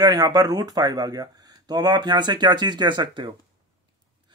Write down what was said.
और यहाँ पर √5 आ गया। तो अब आप यहाँ से क्या चीज कह सकते हो?